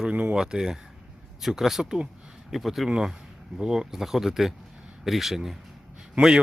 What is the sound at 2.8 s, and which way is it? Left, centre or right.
Speech, centre.